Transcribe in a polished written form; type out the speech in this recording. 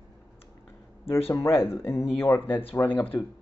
There's some red in New York that's running up to